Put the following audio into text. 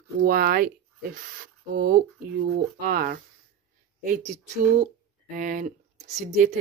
Y F O U R 82 80.